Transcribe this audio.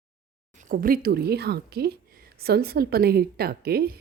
ಕೊಬ್ಬರಿ ತುರಿ ಹಾಕಿ ಸ್ವಲ್ಪ ಸ್ವಲ್ಪನೇ ಹಿಟ್ಟು ಹಾಕಿ.